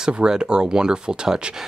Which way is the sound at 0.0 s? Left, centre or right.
Centre.